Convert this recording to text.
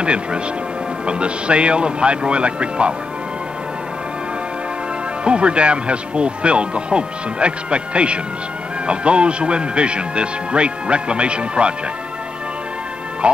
Interest from the sale of hydroelectric power. Hoover Dam has fulfilled the hopes and expectations of those who envisioned this great reclamation project.